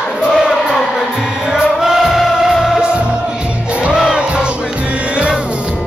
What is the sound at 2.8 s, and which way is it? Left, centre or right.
Music, right.